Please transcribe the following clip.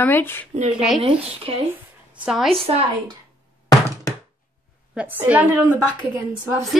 Damage. No damage. Okay. Side. Side. Let's see. It landed on the back again, so